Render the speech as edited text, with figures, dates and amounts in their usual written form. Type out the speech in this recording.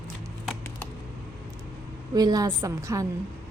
เวลาสำคัญ